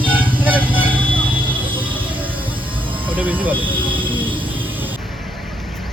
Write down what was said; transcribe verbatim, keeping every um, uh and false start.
ওটা বেশি ভালো।